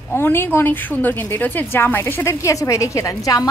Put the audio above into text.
অনেক অনেক সুন্দর কিন্তু। এটা হচ্ছে জামা, এটার সাথে কি আছে ভাই দেখিয়ে দেন। জামা।